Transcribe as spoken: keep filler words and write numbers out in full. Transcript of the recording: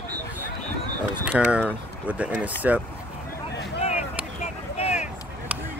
That was Kern with the intercept.